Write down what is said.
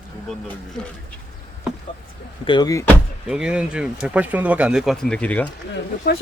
두 번 넓이가 이렇게. 그러니까 여기는 지금 180 정도밖에 안 될 것 같은데 길이가? 180.